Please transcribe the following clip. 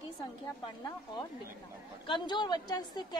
की संख्या पढ़ना और लिखना। कमजोर बच्चा इससे।